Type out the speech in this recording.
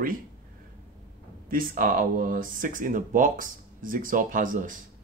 These are our 6 in the box jigsaw puzzles.